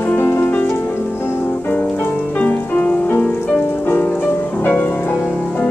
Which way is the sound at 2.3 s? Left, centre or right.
Left.